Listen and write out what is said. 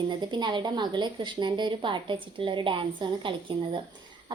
പിന്നെ അവരുടെ മകള് കൃഷ്ണന്റെ ഒരു പാട്ട് വെച്ചിട്ടുള്ള ഒരു ഡാൻസാണ് കളിക്കുന്നത്.